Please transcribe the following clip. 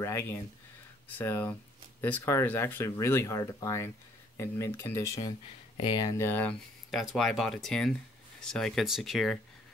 Raggian. So this card is actually really hard to find in mint condition, and that's why I bought a tin, so I could secure